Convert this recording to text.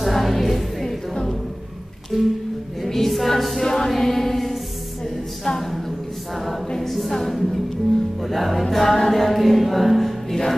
Y efecto de mis canciones, pensando que estaba pensando por la ventana de aquel bar, mirando.